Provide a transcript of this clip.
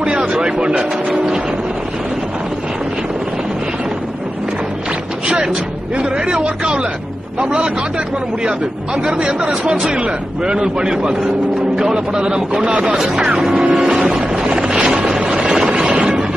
முடியாது. ட்ரை பண்ணு. ஷிட், இந்த ரேடியோ ஒர்க் ஆகல. நம்மளால கான்டாக்ட் பண்ண முடியாது. அங்க இருந்து எந்த ரெஸ்பான்ஸும் இல்ல. வேணும்னு பண்ணிருப்பாங்க. கவலைப்படாத, நமக்கு ஒண்ணும் ஆகாது.